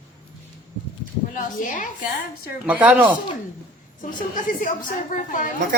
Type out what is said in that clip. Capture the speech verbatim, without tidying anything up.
Wala si Yes. Gab, Sir Magkano? Sul. Sulsul kasi si Observer Farm. Magkano?